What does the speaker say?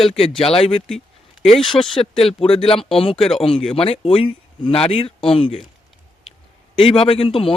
তেলকে জ্বালাইবেতি, এই সর্ষের তেল পুড়ে দিলাম অমুকের অঙ্গে, মানে ওই নারীর অঙ্গে। এইভাবে কিন্তু।